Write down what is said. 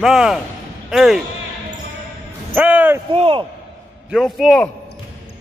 9, 8. Hey, 4. Give him 4.